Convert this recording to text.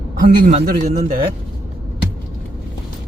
환경이 만들어졌는데.